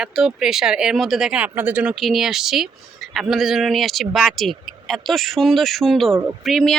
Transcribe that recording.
এত প্রেশার। এর মধ্যে দেখেন আপনাদের জন্য কি নিয়ে আসছি, আপনাদের জন্য নিয়ে আসছি বাটিক। এত সুন্দর সুন্দর প্রিমিয়াম।